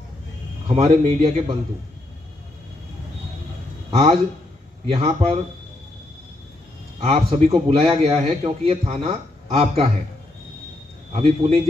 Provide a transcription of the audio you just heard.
हमारे मीडिया के बंधु, आज यहाँ पर आप सभी को बुलाया गया है क्योंकि ये थाना आपका है। अभी पुनीत।